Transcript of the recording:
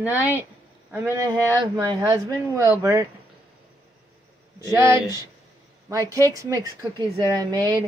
Tonight, I'm going to have my husband Wilbert judge my Cakes Mix cookies that I made.